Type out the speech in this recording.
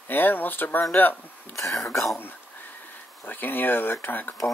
And once they're burned out, they're gone. Like any other electronic component.